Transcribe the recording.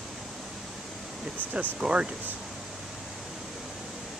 It's just gorgeous.